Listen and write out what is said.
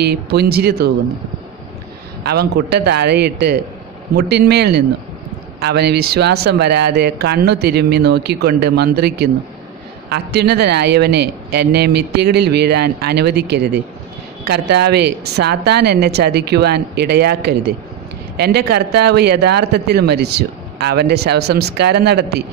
പുഞ്ചിരി തൂകുന്നു. അവൻ കുട്ട താഴെയിട്ട് മുട്ടിന്മേൽ നിന്നു. അവന് വിശ്വാസം വരാതെ കണ്ണു തിരുമ്മി നോക്കിക്കൊണ്ട് മന്ത്രിക്കുന്നു, അത്യുന്നതനായവനെ, എന്നെ മിഥ്യകളിൽ വീഴാൻ അനുവദിക്കരുതേ. കർത്താവെ, സാത്താൻ എന്നെ ചതിക്കുവാൻ ഇടയാക്കരുതേ. എന്റെ കർത്താവ് യഥാർത്ഥത്തിൽ മരിച്ചു. അവന്റെ ശവസംസ്കാരം നടത്തി.